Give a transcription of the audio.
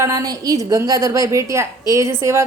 એ જ ગંગાધરભાઈ ભેટિયા એ જ સેવા.